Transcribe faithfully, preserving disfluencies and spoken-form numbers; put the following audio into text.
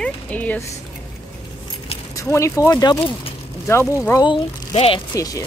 Is twenty-four double, double roll bath tissue.